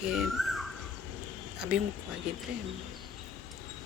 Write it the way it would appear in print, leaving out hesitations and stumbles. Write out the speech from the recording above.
ಅಭಿಮುಖವಾಗಿದ್ದರೆ.